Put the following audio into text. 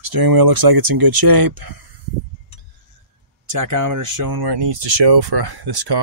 Steering wheel looks like it's in good shape. Tachometer showing where it needs to show for this car.